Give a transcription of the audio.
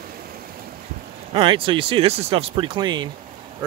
All right, so you see this stuff's pretty clean.